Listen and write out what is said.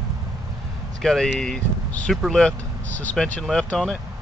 It's got a Superlift suspension lift on it.